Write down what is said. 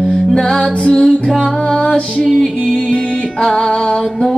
懐かしいあの。